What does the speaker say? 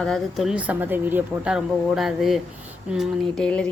அதாவது தொழில் சம்மந்த வீடியோ போட்டால் ரொம்ப ஓடாது, நீ டெய்லரிங்.